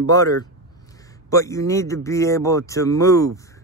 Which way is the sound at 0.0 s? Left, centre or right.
Centre.